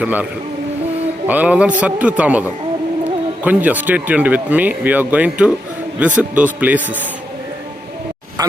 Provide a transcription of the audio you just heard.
சொன்னார்கள். அதனால தான் சற்று தாமதம். கொஞ்சம் stay tuned with me. We are going to visit those places.